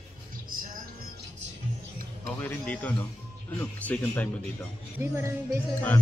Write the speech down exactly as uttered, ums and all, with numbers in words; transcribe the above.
Okay rin dito, no? Ano, second time mo dito? Di, maraming beses na.